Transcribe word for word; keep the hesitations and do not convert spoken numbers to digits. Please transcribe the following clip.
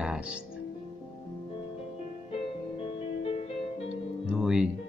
است. نوعی.